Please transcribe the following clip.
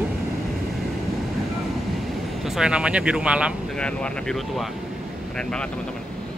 Sesuai namanya biru malam dengan warna biru tua. Keren banget teman-teman.